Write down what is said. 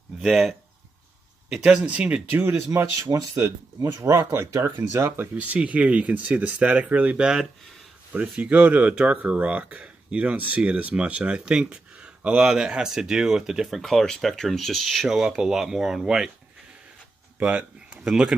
that it doesn't seem to do it as much once rock like darkens up. Like you see here, you can see the static really bad, but if you go to a darker rock, you don't see it as much. And I think a lot of that has to do with the different color spectrums just show up a lot more on white. But I've been looking